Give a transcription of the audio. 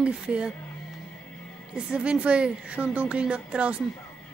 Ungefähr. Es ist auf jeden Fall schon dunkel draußen.